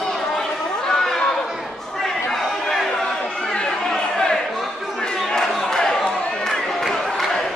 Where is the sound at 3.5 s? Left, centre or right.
Left.